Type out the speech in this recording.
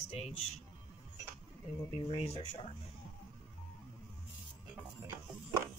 Stage. They will be razor sharp.